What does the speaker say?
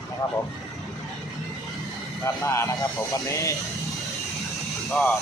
นะครับผม ด้านหน้านะครับผมวันนี้ ก็